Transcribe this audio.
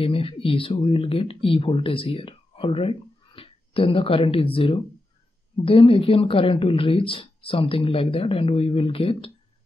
EMF E, so we will get E voltage here. Alright, then the current is 0. Then again current will reach something like that and we will get